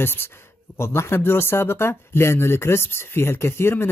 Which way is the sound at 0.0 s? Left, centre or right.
Left.